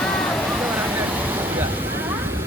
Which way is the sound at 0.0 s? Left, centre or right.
Centre.